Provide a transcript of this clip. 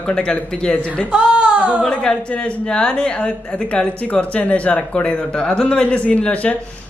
കൊണ്ട് കളിപ്പിക്കുക വെച്ചിട്ട്. അപ്പൊ ഇവള് കളിച്ചതിന് ശേഷം ഞാൻ അത് കളിച്ച് കുറച്ചതിന് ശേഷം റെക്കോർഡ് ചെയ്തു കേട്ടോ. അതൊന്നും വലിയ സീനില്ല. പക്ഷെ.